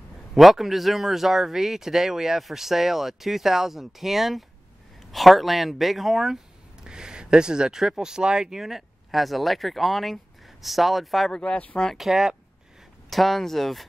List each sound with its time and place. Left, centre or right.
0.3 s speech: centre
11.3 s speech: left
12.0 s speech: centre